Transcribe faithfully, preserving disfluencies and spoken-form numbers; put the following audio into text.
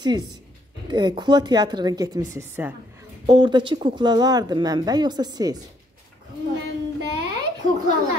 Siz e, kukla teatrına getmisinizsə, oradakı kuklalardır mənbə, yoxsa siz? Mənbə kuklalar.